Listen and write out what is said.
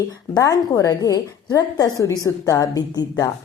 Bank ಹೊರಗೆ ರಕ್ತ ಸುರಿಸುತ್ತಾ ಬಿದ್ದಿದ್ದ.